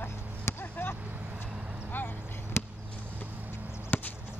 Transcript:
All right.